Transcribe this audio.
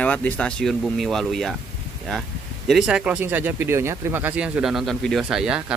Lewat di stasiun Bumi Waluya ya. Jadi saya closing saja videonya. Terima kasih yang sudah nonton video saya.